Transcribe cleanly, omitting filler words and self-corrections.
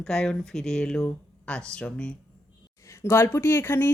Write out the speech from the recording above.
সাঙ্কায়ন ফিরে এলো আশ্রমে। গল্পটি এখানেই।